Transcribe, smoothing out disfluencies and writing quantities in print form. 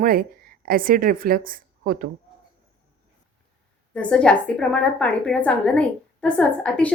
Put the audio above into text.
Acid reflux होतो. जसं जास्ती प्रमाणात पाणी पिणं चांगलं नाही, तसंच अतिशय.